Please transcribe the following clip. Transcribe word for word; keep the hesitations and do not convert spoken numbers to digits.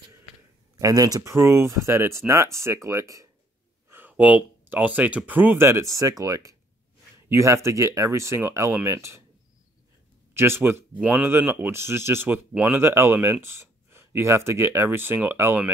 And then to prove that it's not cyclic, well, I'll say to prove that it's cyclic, you have to get every single element just with one of the, which is just with one of the elements, you have to get every single element.